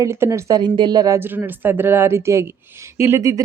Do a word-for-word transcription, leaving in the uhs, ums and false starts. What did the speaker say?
ಆಡಳಿತ ನಡೆಸ್ತಾರೆ. ಹಿಂದೆಲ್ಲ ರಾಜರು ನಡೆಸ್ತಾ ಇದ್ರಲ್ಲ, ಆ ರೀತಿಯಾಗಿ. ಇಲ್ಲದಿದ್ದರೆ.